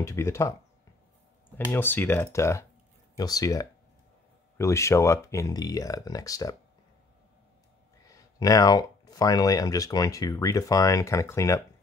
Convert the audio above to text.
To be the top. And you'll see that really show up in the next step. Now, finally, I'm just going to redefine, kind of clean up.